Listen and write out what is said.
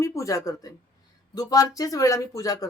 मी पूजा करते. दुपारच्याच वेळेला मी पूजा करते.